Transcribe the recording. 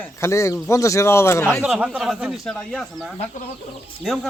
খালি 50 টাকা আলাদা করবেন। জিনিসটা ইয়ে আছে না, নিয়ম।